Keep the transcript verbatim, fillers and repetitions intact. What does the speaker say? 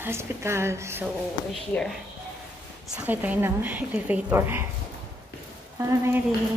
Hospital. So, we're here. Sakay tayo ng elevator. Mama Mary.